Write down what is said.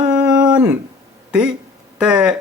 น ติแต๊